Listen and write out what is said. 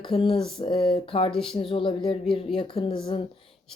Yakınınız, kardeşiniz olabilir, bir yakınınızın.